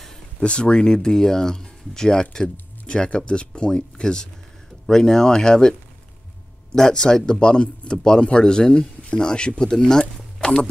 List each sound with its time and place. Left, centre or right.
0.4 s a man's voice: left